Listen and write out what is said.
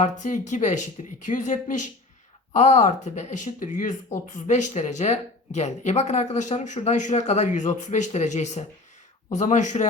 Artı 2B eşittir 270. A artı B eşittir 135 derece geldi. Bakın arkadaşlarım, şuradan şuraya kadar 135 derece ise o zaman şuraya